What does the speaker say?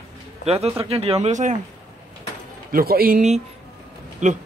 Udah tuh truknya diambil sayang. Loh kok ini? Loh.